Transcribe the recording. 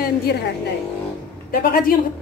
نديرها هنايا. دابا غادي.